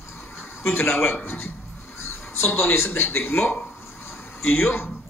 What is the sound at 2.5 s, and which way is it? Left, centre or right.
Speech, left.